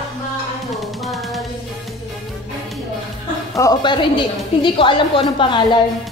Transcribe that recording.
Oo, pero hindi ko alam kung anong pangalan.